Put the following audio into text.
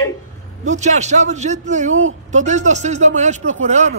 Não te achava de jeito nenhum. Tô desde as 6 da manhã te procurando.